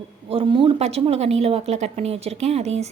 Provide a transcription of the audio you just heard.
ஒரு 3 பச்சை மிளகா நீல வாக்கில் கட் பண்ணி வச்சுருக்கேன், அதையும்.